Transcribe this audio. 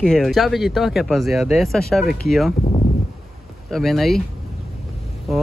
Chave de torque, rapaziada, é essa chave aqui, ó. Tá vendo aí? Ó.